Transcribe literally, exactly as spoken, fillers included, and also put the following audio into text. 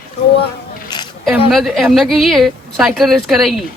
એમને એમને કહીએ સાયકલ રેસ કરાવીએ.